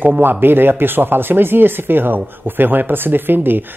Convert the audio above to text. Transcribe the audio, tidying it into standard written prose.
Como uma abelha, aí a pessoa fala assim, mas e esse ferrão? O ferrão é para se defender.